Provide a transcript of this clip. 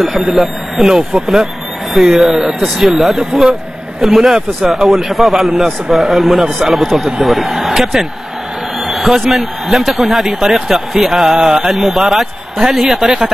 الحمد لله أنه وفقنا في تسجيل الهدف والمنافسة أو الحفاظ على المنافسة على بطولة الدوري. كابتن كوزمين، لم تكن هذه طريقته في المباراة، هل هي طريقة؟